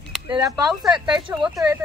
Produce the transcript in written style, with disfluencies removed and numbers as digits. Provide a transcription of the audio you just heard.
Le da pausa, Techo, vos te